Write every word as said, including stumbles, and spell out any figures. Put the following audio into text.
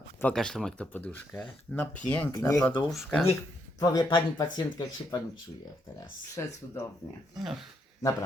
Pokaż, Tomek, tą poduszkę. No piękna Niech- poduszka. Niech powie pani pacjentka, jak się pani czuje teraz. Przecudownie. Naprawdę.